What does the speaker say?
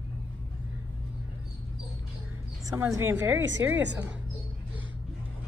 Someone's being very serious.